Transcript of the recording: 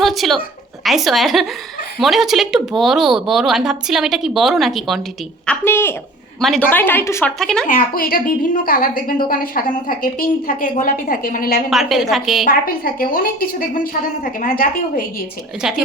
হচ্ছিল, I swear, মনে হচ্ছিল একটু বড় বড়। আমি ভাবছিলাম এটা কি বড় নাকি কোয়ান্টিটি। আপনি মানে দোকানে আর একটু শর্ট থাকে না? হ্যাঁ আপু, এটা বিভিন্ন কালার দেখবেন দোকানে সাজানো থাকে, পিঙ্ক থাকে, গোলাপি থাকে, মানে ল্যাভেন্ডার। পার্পেল থাকে। পার্পেল থাকে, অনেক কিছু দেখবেন সাজানো থাকে, মানে জাতীয় হয়ে গিয়েছে। জাতীয়।